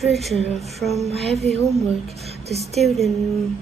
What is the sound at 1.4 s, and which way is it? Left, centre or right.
Speech, right.